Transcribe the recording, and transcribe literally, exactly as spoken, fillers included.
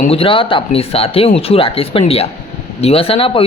ગુજરાત, આપની સાથે હું છું રાકેશ પંડ્યા. દિવાસાના.